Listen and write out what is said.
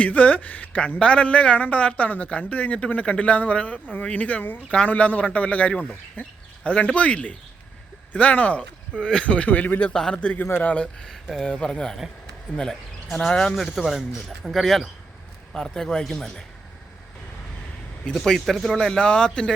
ഇത് കണ്ടാലല്ലേ കാണേണ്ടതാർത്താണെന്ന്. കണ്ടു കഴിഞ്ഞിട്ട് പിന്നെ കണ്ടില്ല എന്ന് ഇനി കാണില്ല എന്ന് പറഞ്ഞിട്ട് വല്ല കാര്യമുണ്ടോ? അത് കണ്ടുപോയില്ലേ? ഇതാണോ ഒരു വലിയ വലിയ സ്ഥാനത്തിരിക്കുന്ന ഒരാൾ പറഞ്ഞതാണ് ഇന്നലെ. ഞാൻ ആരാണെന്ന് എടുത്ത് പറയുന്നില്ല, നിങ്ങൾക്കറിയാലോ, വാർത്തയൊക്കെ വായിക്കുന്നതല്ലേ. ഇതിപ്പോൾ ഇത്തരത്തിലുള്ള എല്ലാത്തിന്റെ.